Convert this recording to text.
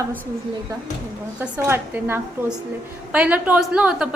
सुजले का? हे बघा, कसं वाटते नाक टोचले. पहिलं टोचलं होतं.